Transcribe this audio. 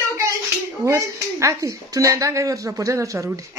What? Aki, tunaendanga hivyo, tutapotea na tutarudi.